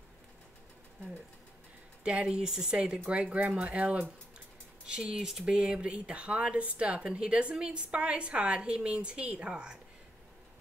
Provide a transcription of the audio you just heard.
Daddy used to say that Great-Grandma Ella, she used to be able to eat the hottest stuff. And he doesn't mean spice hot, he means heat hot.